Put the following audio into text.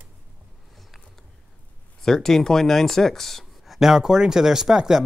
13.96. Now, according to their spec, that